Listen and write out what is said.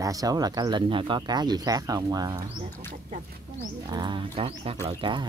Đa số là cá linh hay có cá gì khác không? Dạ, có cá chạch, cái này. Các loại cá.